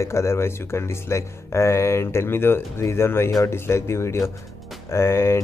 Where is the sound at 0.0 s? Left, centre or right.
Left.